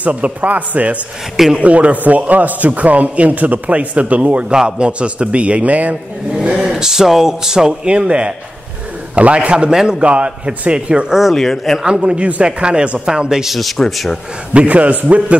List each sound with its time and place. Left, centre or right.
0.0 s a man's voice: right
4.5 s a man's voice: centre
6.5 s a man's voice: centre
11.3 s speech: centre
11.8 s a man's voice: centre
14.5 s a man's voice: right